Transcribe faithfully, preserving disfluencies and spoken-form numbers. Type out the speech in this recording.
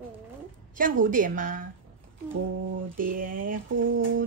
像蝴蝶吗？蝴蝶，蝴。